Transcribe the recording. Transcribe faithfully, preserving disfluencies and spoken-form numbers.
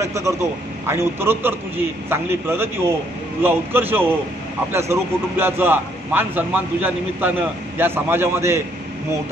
व्यक्त करतो आणि उत्तरोत्तर तुझी चांगली प्रगती हो, तुझा उत्कर्ष हो, आपल्या सर्व कुटुंबियाचा मान सन्मान तुझ्या निमित्तानं या समाजामध्ये मोठा.